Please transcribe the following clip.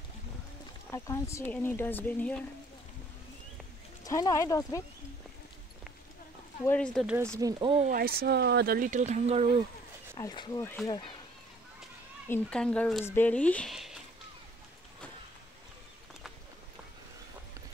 I can't see any dustbin here. छैन है dustbin? Where is the dustbin? Oh, I saw the little kangaroo. I'll throw here in kangaroo's belly.